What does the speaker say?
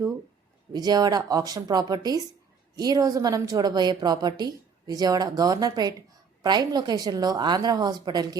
Vijayawada auction properties. ఈరోజు మనం చూడబోయే ప్రాపర్టీ విజయవాడ గవర్నర్పేట్ ప్రైమ్ లొకేషన్లో ఆంధ్ర హాస్పిటల్కి.